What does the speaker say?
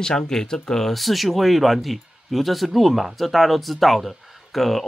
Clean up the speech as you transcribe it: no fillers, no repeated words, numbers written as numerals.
享给这个视讯会议软体，比如这是 Zoom 嘛，这大家都知道的。个。